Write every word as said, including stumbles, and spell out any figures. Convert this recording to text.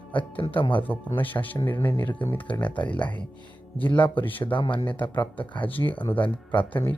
अत्यंत महत्त्वपूर्ण शासन निर्णय निर्गमित करण्यात आलेला आहे. जिल्हा परिषदा मान्यताप्राप्त खाजगी अनुदानित प्राथमिक.